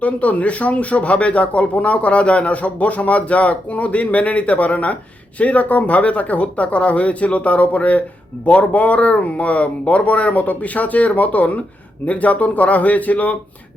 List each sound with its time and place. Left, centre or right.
0.0 s speech: left